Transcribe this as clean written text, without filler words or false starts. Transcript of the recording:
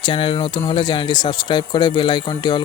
চ্যানেলে নতুন হলে চ্যানেলটি সাবস্ক্রাইব করে বেল আইকনটি অল।